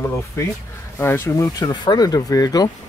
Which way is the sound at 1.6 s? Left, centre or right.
Left.